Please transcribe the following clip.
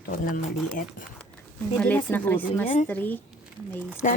Ito na maliit. Pwede na Maliit na Christmas siguro yan. tree. May.